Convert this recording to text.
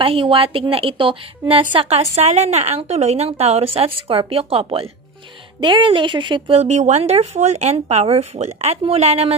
Pahiwatig na ito na sa kasalan na ang tuloy ng Taurus at Scorpio couple. Their relationship will be wonderful and powerful. At mula naman